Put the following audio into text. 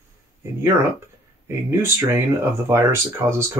In Europe, a new strain of the virus that causes